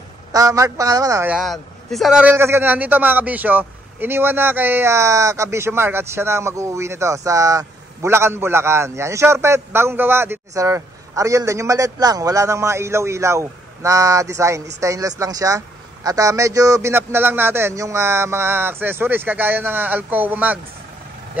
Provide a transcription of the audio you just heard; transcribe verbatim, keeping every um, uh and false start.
Ta Mark pangalan mo, no? Yan. Si Sir Ariel kasi kanina nandito mga kabisyo, iniwan na kay uh, Kabisyo Mark at siya na ang mag-uwi nito sa Bulacan, Bulacan. Yan. Yung shortpet, bagong gawa dito ni Sir Ariel din. Yung maliit lang, wala nang mga ilaw-ilaw na design. Stainless lang siya. At uh, medyo binap na lang natin yung uh, mga accessories kagaya ng uh, Alcoa Mags.